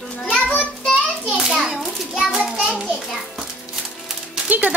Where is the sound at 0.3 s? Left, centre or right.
Left.